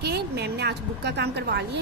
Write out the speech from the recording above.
Ma'am ने आज book का काम करवा लिया।